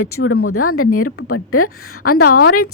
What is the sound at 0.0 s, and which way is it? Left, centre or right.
Speech, left.